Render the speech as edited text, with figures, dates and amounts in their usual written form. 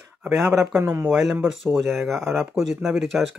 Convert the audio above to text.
अब यहाँ पर आपका mobile number show हो जाएगा और आपको जितना भी रिचार्ज।